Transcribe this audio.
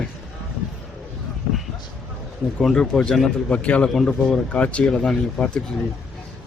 இந்த கொண்டு ஜன்னத்துல் பக்கியால் கொண்டு போகிற காட்சிகளை தான் நீங்கள் பார்த்துட்டு இருக்கீங்க.